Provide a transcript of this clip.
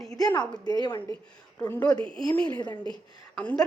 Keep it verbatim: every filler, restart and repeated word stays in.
ఇదే నాకు ధ్యేయం అండి, రెండోది ఏమీ లేదండి. అందరూ.